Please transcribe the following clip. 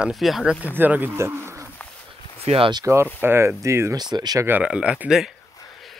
يعني فيها حاجات كثيرة جدا، فيها أشجار. دي مثل شجر القتلة.